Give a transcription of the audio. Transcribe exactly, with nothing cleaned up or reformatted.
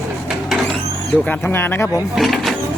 ดูการทำงานนะครับผม